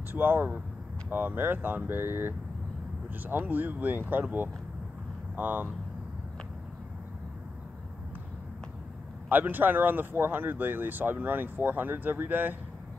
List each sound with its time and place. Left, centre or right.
0.1 s speech: right
9.3 s speech: right